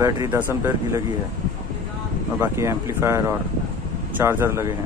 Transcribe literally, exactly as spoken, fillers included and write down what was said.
Battery दस ampere की लगी है और बाकी एम्पलीफायर और चार्जर लगे हैं।